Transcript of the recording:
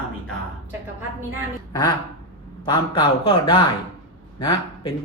มีตา จักรพรรดิมีหน้ามี นะความเก่าก็ได้นะเป็น